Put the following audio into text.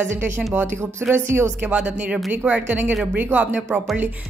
Presentation बहुत ही खूबसूरत सी है। उसके बाद अपनी रबड़ी को ऐड करेंगे। रबड़ी को आपने प्रॉपरली